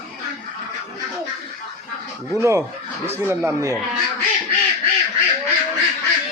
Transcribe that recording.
গুনো, বিসমিল্লার নাম নিয়ে।